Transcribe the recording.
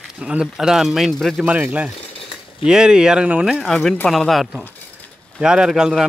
அந்த அதான் main bridge மாதிரி வைங்களேன். ஏறி இறங்கினவுடனே அவன் வின் பண்ண தான் அர்த்தம். யார் யார் கலந்துறாங்கன்னா.